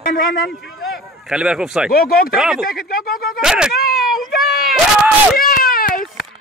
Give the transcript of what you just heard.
Run, run, run. خلي بالك offside. Go, go, take it, take it, go, go, go, go. Finish. No, no. Yes.